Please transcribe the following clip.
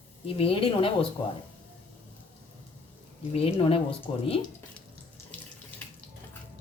ఈ వేడి నూనె పోసుకోవాలి. ఈ వేడి నూనె పోసుకొని.